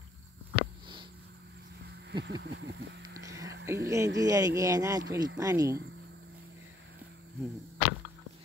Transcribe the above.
Are you going to do that again? That's pretty funny.